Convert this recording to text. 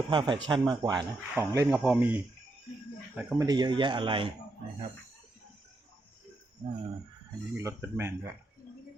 ผ้าแฟชั่นมากกว่านะ ของเล่นก็พอมี แต่ก็ไม่ได้เยอะแยะอะไรนะครับ อันนี้มีรถแบทแมนด้วย